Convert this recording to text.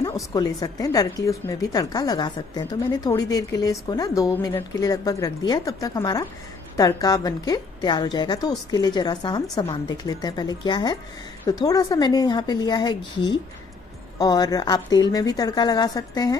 ना उसको ले सकते हैं, डायरेक्टली उसमें भी तड़का लगा सकते हैं। तो मैंने थोड़ी देर के लिए इसको ना 2 मिनट के लिए लगभग रख दिया, तब तक हमारा तड़का बनके तैयार हो जाएगा। तो उसके लिए जरा सा हम सामान देख लेते हैं पहले क्या है। तो थोड़ा सा मैंने यहाँ पे लिया है घी, और आप तेल में भी तड़का लगा सकते हैं।